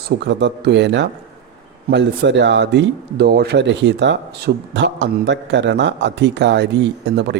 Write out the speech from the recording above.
സുകൃതത്വേന മത്സരാദി ദോഷരഹിത ശുദ്ധ അന്തഃകരണ അധികാരി എന്ന് പറയും.